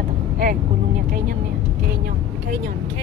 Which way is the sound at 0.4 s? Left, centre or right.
Right.